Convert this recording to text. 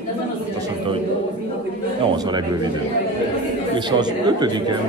Azt mondta, hogy az a legrövidebb. És az ötödik.